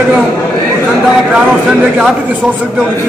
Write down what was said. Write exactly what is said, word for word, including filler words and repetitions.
रहा हूँ और जनता का प्यार और स्नेह लेके आप ही सोच सकते हो कि।